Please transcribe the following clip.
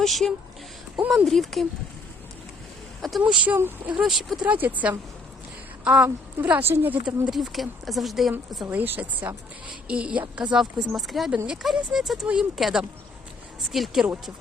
Гроші у мандрівки. А тому що гроші потратяться, а враження від мандрівки завжди залишаться. І, як казав Кузьма Скрябін, яка різниця твоїм кедам? Скільки років?